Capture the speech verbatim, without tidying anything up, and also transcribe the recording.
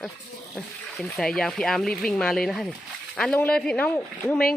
เห็นสายยางพี่อาร์มรีบวิ่งมาเลยนะคะนี่อ่ะลงเลยพี่น้องน้องเมง